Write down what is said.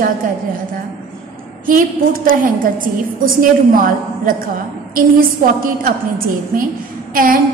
क्या कर रहा था? He put the handkerchief, उसने रुमाल रखा, in his pocket, अपनी जेब में, एंड।